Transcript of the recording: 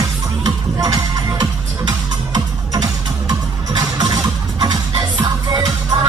Secret. There's something about.